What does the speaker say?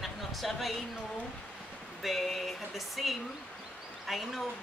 אנחנו עכשיו היינו בהדסים, היינו.